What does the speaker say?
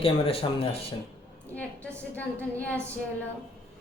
ক্যামেরার সামনে আসছেন? একটা সিদ্ধান্ত নিয়ে আসছি হলো।